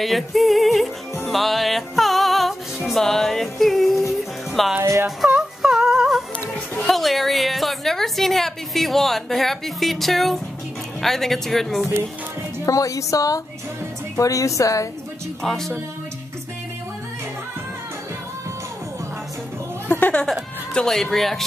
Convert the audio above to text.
My, ha, my, he, my, ha, ha. Hilarious. So I've never seen Happy Feet 1, but Happy Feet 2, I think it's a good movie. From what you saw, what do you say? Awesome. Awesome. Delayed reaction.